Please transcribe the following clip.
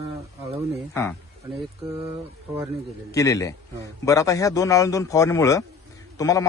आळवणी आणि एक फवारणी केलेली. केलेले आहे. हा. बरं, आता ह्या दोन आळून दोन फवारणीमुळं तुम्हाला.